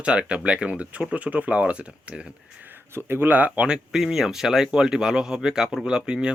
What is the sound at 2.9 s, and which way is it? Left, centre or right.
Speech, right.